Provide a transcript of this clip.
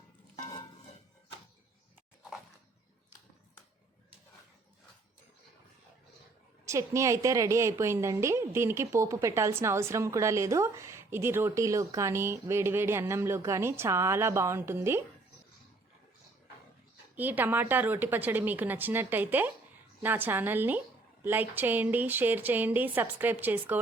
చట్నీ అయితే రెడీ అయిపోయిందండి. దీనికి పోపు పెట్టాల్సిన అవసరం కూడా లేదు. ఇది రోటీలో కానీ వేడివేడి అన్నంలో కానీ చాలా బాగుంటుంది. ఈ టమాటా రోటి పచ్చడి మీకు నచ్చినట్టయితే నా ఛానల్ని లైక్ చేయండి, షేర్ చేయండి, సబ్స్క్రైబ్ చేసుకో.